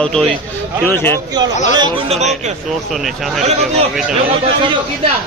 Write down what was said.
તો થયો છે. 1666 રૂપિયામાં વેચાણ.